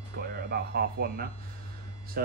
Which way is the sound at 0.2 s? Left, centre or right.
Right.